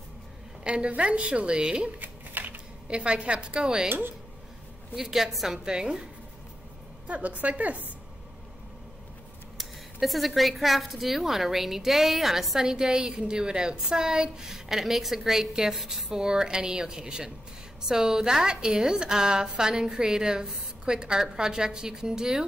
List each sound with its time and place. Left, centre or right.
0.7 s a woman's voice: right
2.0 s a sound: right
2.9 s a woman's voice: right
4.9 s a woman's voice: centre
7.1 s a woman's voice: right
9.6 s speech: centre